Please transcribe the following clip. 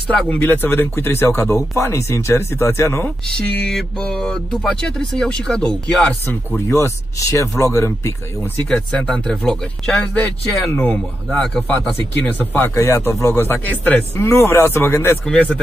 Trag un bilet să vedem cui trebuie să iau cadou. Funny, sincer, situația, nu? Și bă, după aceea trebuie să iau și cadou. Chiar sunt curios ce vlogger îmi pică. E un Secret Santa între vloggeri. Și am zis, de ce nu, mă? Dacă fata se chinuie să facă ea tot vlogul ăsta, că e stres. Nu vreau să mă gândesc cum e să te